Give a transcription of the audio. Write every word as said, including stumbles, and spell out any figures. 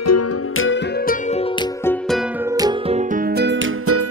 (no speech)